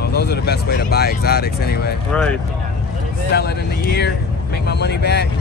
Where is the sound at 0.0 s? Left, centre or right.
Left.